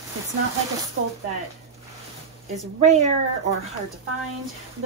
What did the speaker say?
It's not like a sculpt that is rare or hard to find.